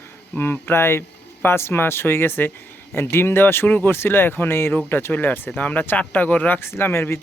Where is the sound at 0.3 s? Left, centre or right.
Left.